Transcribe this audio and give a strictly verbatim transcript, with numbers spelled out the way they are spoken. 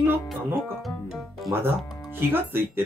のったのか、うん。まだ火がついて。